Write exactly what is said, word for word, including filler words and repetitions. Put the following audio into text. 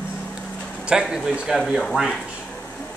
Technically, it's gotta be a ranch.